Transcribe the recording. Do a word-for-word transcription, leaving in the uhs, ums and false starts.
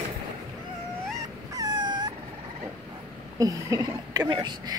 Come here.